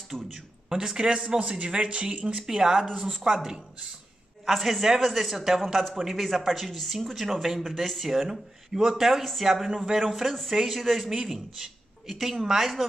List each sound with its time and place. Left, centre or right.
0.1 s a sound: centre
0.9 s speech: right
2.3 s speech: centre
2.9 s speech: centre
3.3 s speech: centre